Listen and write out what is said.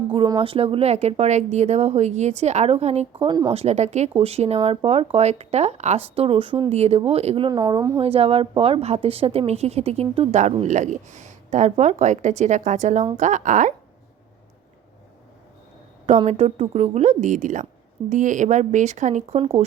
গুঁড়ো মশলাগুলো একের পর এক দিয়ে দেওয়া হয়ে গিয়েছে। আরও খানিকক্ষণ মশলাটাকে কষিয়ে নেওয়ার পর কয়েকটা আস্ত রসুন দিয়ে দেবো। এগুলো নরম হয়ে যাওয়ার পর ভাতের সাথে মেখে খেতে কিন্তু দারুণ লাগে। তারপর কয়েকটা চেরা কাঁচা লঙ্কা আর টমেটোর টুকরোগুলো দিয়ে দিলাম। দিয়ে এবার বেশ খানিকক্ষণ।